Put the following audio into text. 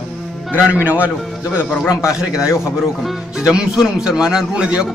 ګرانو مینوالو، زه به د پروګرام په اخر کې دا یو خبره وکړم چې زموږ څونه مسلمانان وروڼه دي.